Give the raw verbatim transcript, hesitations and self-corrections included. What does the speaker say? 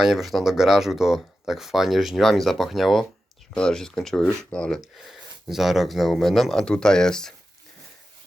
Fajnie wyszedłem do garażu, to tak fajnie żniwami zapachniało. Szkoda, że się skończyły już, no ale za rok znowu będą. A tutaj jest.